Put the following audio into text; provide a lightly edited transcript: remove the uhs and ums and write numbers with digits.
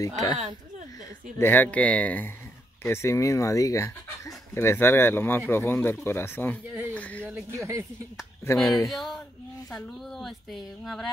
Ah, entonces deja que sí misma diga, que le salga de lo más profundo del corazón. Ya se me olvidó lo que iba a decir. Se me olvidó. Yo un saludo, un abrazo.